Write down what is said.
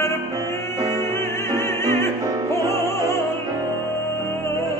Be.